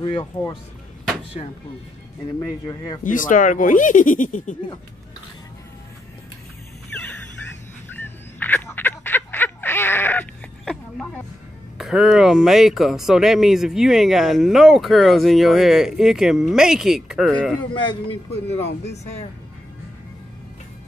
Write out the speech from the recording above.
Real horse shampoo, and it made your hair feel You started going, yeah. Curl maker. So that means if you ain't got no curls in your hair, it can make it curl. Can you imagine me putting it on this hair?